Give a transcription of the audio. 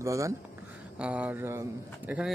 বাগান। আর এখানে।